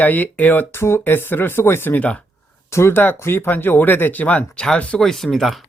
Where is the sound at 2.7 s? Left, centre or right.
Left; by 5.6 s centre.